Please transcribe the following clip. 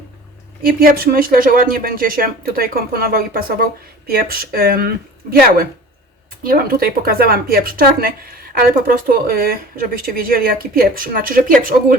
I pieprz myślę, że ładnie będzie się tutaj komponował i pasował pieprz biały. Ja Wam tutaj pokazałam pieprz czarny, ale po prostu, żebyście wiedzieli, jaki pieprz, znaczy, że pieprz ogólnie.